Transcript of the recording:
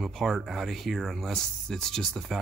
Apart out of here unless it's just the fact.